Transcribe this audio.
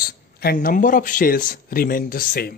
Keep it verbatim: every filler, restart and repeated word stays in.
And number of shells remain the same.